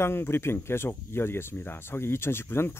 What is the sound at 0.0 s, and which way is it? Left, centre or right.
Speech, left.